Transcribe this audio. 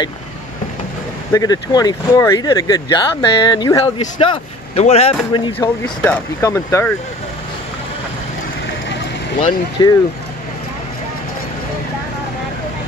Look at the 24. He did a good job, man. You held your stuff. And what happens when you hold your stuff? You come in third. 1, 2.